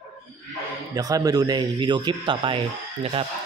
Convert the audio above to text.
เดี๋ยวค่อยมาดูในวิดีโอคลิปต่อไปนะครับ